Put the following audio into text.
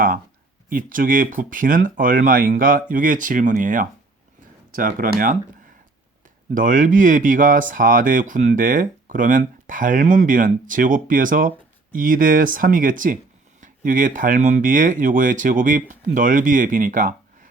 이쪽의 부피는 얼마인가? 이게 질문이에요. 자, 그러면 넓이의 비가 4대 9인데 그러면 닮은 비는 제곱비에서 2대 3이겠지? 이게 닮은 비에 요거의 제곱이 넓이의 비니까.